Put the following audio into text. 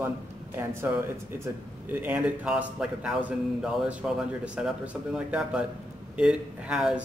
one. And so and it costs like $1,000, $1,200 to set up or something like that. But it has